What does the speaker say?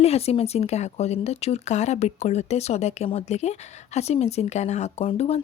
ಇಲ್ಲಿ ಹಸಿಮೆಣಸಿನ್ಕಾಯಿ ಹಾಕೋದ್ರಿಂದ ಚೂರು ಖಾರ ಬಿಟ್ಕೊಳ್ಳುತ್ತೆ. ಸೊ ಅದಕ್ಕೆ ಮೊದಲಿಗೆ ಹಸಿಮೆಣಸಿನ್ಕಾಯಿನ ಹಾಕ್ಕೊಂಡು ಒಂದು.